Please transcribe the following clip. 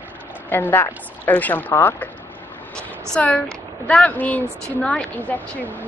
And that's Ocean Park. So that means tonight is actually